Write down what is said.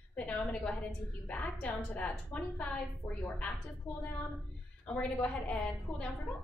But now I'm going to go ahead and take you back down to that 25 for your active cool down. And we're going to go ahead and cool down for about